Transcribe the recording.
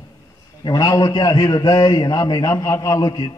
And when I look out here today, and I mean, I look at